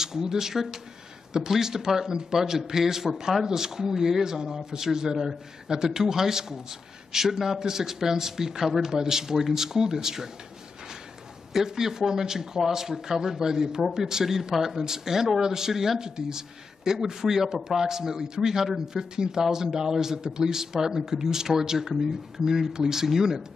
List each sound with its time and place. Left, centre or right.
0.0 s speech: centre
11.6 s speech: centre